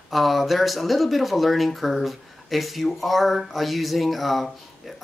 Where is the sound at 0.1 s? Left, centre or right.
Centre.